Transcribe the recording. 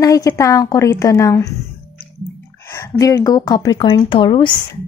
Nakikitaan ko rito ng Virgo, Capricorn, Taurus.